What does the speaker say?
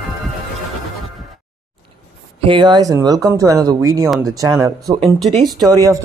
Hey guys, and welcome to another video on the channel. So in today's story of